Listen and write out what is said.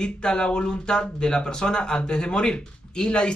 Dicta la voluntad de la persona antes de morir. Y la